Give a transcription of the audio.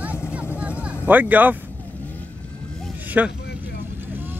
وقف.